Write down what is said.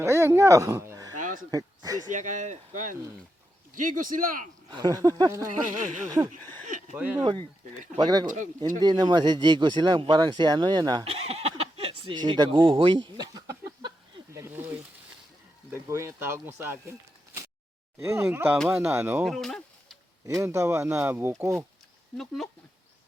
Ayan nga, oh. Tapos sisiya ka, kuan. Jigo sila. Hindi naman si Jigo sila, parang si ano yan ah. Si Daguhoy. Daguhoy. Daguhoy na tawag mo sa akin. Yun yung tama na ano. Pero na. Yun tama na buko. Nuk-nuk.